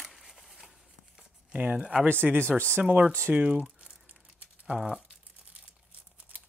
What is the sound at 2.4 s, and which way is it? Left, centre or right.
Speech, left.